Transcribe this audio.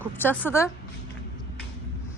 Kupçasıdır.